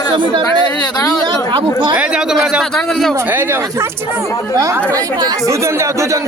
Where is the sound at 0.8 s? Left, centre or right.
Left.